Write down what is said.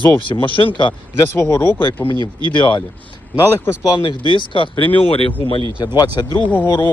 Зовсім машинка для свого року, як по мені, в ідеалі. На легкосплавних дисках Преміорі гума літня 22-го року.